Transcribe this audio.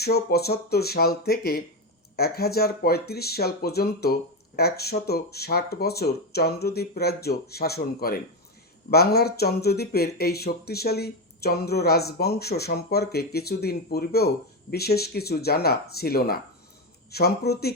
175 সাল থেকে 1035 সাল পর্যন্ত 160 বছর চন্দ্রদ্বীপ রাজ্য শাসন করেন। বাংলার চন্দ্রদ্বীপের এই শক্তিশালী চন্দ্র রাজবংশ সম্পর্কে কিছুদিন পূর্বেও বিশেষ কিছু জানা ছিল না। সম্প্রতি।